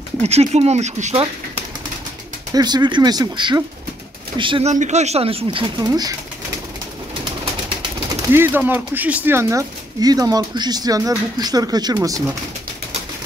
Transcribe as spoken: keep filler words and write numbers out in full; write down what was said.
Uçurtulmamış kuşlar. Hepsi bir kümesin kuşu. İçlerinden birkaç tanesi uçurtulmuş. İyi damar kuş isteyenler, iyi damar kuş isteyenler bu kuşları kaçırmasınlar.